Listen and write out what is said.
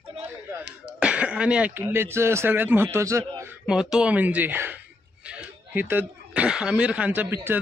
आणि या किल्ल्याचं सगळ्यात महत्त्वाचं महत्त्व म्हणजे इथं आमिर खानचा पिक्चर.